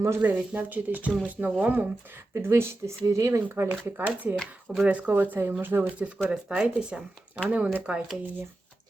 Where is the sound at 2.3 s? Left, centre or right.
Right.